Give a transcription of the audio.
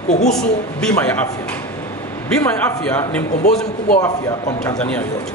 Kuhusu bima ya afya. Bima ya afya ni mkombozi mkubwa wa afya kwa Mtanzania yoyote.